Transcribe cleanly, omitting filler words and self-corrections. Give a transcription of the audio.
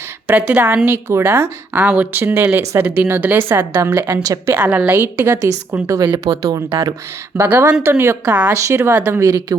ప్రతిదాన్ని కూడా వచ్చిందేలే, సరే దీన్ని వదిలేసేద్దాంలే అని చెప్పి అలా లైట్గా తీసుకుంటూ వెళ్ళిపోతూ ఉంటారు. భగవంతుని యొక్క ఆశీర్వాదం వీరికి.